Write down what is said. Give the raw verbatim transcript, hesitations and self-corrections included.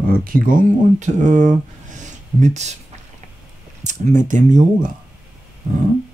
Qigong und äh, mit, mit dem Yoga. Ja?